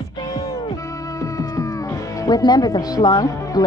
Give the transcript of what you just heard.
With members of Schlonk,